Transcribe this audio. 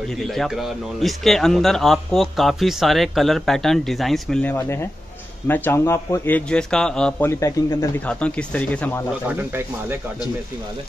ये देखिए आप, इसके अंदर आपको काफ़ी सारे colour pattern designs मिलने वाले हैं। मैं चाहूँगा आपको एक जो इसका पॉली पैकिंग के अंदर दिखाता हूँ किस तरीके से माल आता है। कार्टन पैक माल है, कार्टन में ऐसी माल है।